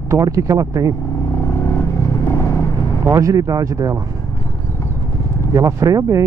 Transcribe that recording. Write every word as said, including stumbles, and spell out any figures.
Torque que ela tem. Olha a agilidade dela. E ela freia bem.